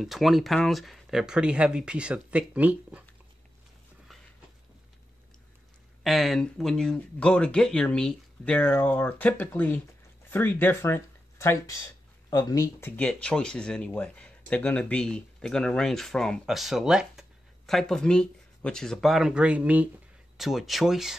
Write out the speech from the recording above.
20 pounds. They're a pretty heavy piece of thick meat. And when you go to get your meat, there are typically three different types of meat to get, choices anyway. They're gonna range from a select type of meat, which is a bottom grade meat, to a choice.